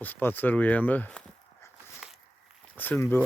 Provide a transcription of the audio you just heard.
Pospacerujemy. Syn był.